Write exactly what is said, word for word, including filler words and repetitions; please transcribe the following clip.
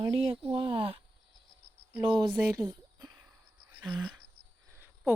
เรียกว่า โรเซลุ นะ ป